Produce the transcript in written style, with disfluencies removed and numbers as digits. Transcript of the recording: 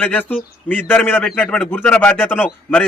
తెలియజేస్తూ మీ ఇద్దరి మీద పెట్టినటువంటి గురుతర బాధ్యతను మరి.